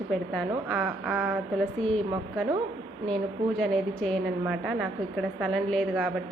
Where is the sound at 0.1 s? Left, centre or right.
Centre.